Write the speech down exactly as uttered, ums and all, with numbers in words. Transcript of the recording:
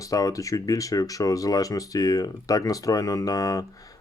Ставити чуть більше, якщо в залежності так настроєно на.